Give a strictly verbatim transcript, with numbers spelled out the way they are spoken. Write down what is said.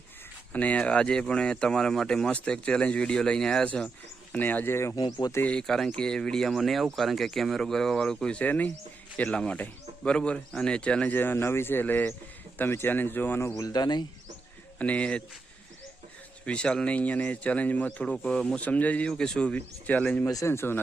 અને આજે પણ તમારા માટે મસ્ત એક ચેલેન્જ વિડીયો લઈને આવ્યા છે. અને આજે હું પોતે, કારણ કે વિડીયોમાં નહીં આવું, કારણ કે કેમેરો કરવાવાળું કોઈ છે નહીં એટલા માટે, બરાબર. અને ચેલેન્જ નવી છે એટલે તમે ચેલેન્જ જોવાનું ભૂલતા નહીં. અને વિશાલને અહીંયાને ચેલેન્જમાં થોડુંક હું સમજાવી દઉં કે શું ચેલેન્જમાં છે ને શું.